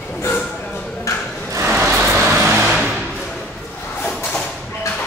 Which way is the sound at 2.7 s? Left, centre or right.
Centre.